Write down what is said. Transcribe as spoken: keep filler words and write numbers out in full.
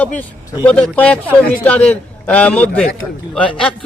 Office বোধহয় কয়েকশো মিটারের আহ, মধ্যে, আহ, এক।